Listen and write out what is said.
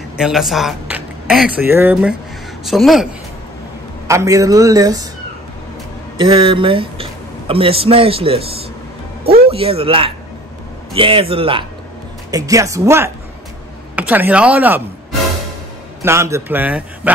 Unless I ask her, you heard me? So look, I made a little list. You heard me? I made a smash list. Ooh, yeah, it's a lot. Yeah, it's a lot. And guess what? I'm trying to hit all of them. Nah, I'm just playing. But